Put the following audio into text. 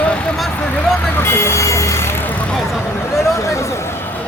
মারছে, এটা অন্যায় করছে। এটা অন্যায় করছে।